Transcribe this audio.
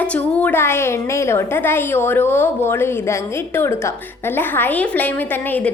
ചൂടായ എണ്ണയിലോട്ട് അതാ ഈ ഓരോ ബോളും ഇതങ്ങ് ഇട്ട് കൊടുക്കാം. നല്ല ഹൈ ഫ്ലെയിമിൽ തന്നെ.